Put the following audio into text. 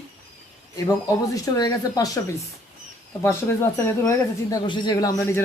এবং অবশিষ্ট রয়ে গেছে 500 পিস। তো 500 পিস বাচ্চা যেহেতু রয়ে গেছে, চিন্তা করছি যে এগুলো আমরা নিজেরা।